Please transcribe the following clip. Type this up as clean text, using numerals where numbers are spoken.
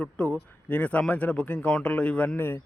చుట్టూ దీనికి సంబంధించిన బుకింగ్ కౌంటర్లు ఇవన్నీ.